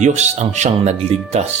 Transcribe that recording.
Diyos ang siyang nagligtas.